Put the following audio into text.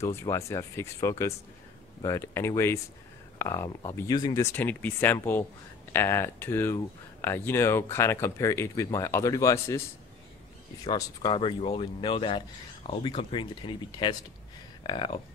Those devices have fixed focus. But anyways, I'll be using this 1080p sample to you know, kind of compare it with my other devices. If you are a subscriber, you already know that I'll be comparing the 1080p test of